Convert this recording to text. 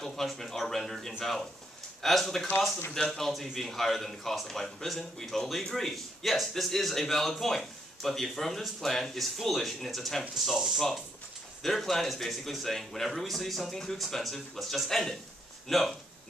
Punishment are rendered invalid. As for the cost of the death penalty being higher than the cost of life in prison, we totally agree. Yes, this is a valid point, but the affirmative's plan is foolish in its attempt to solve the problem. Their plan is basically saying, whenever we see something too expensive, let's just end it. No.